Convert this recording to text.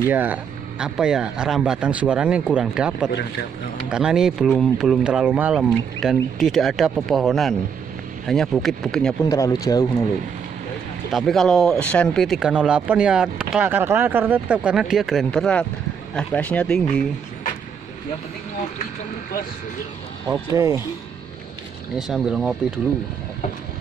Ya apa ya, rambatan suaranya kurang dapat. Kurang dapat. Karena ini belum terlalu malam dan tidak ada pepohonan, hanya bukit-bukitnya pun terlalu jauh nulu. Tapi kalau Senpi 308 ya kelakar-kelakar tetap karena dia grand berat, FPS-nya tinggi. Yang penting ngopi kan, Bos. Oke, ini sambil ngopi dulu.